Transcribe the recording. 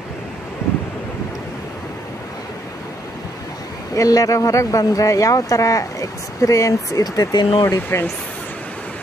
ಎಲ್ಲರ ಹೊರಗೆ ಬಂದ್ರೆ ಯಾವ ಥರ ಎಕ್ಸ್ಪೀರಿಯನ್ಸ್ ಇರ್ತೈತಿ ನೋಡಿ ಫ್ರೆಂಡ್ಸ್.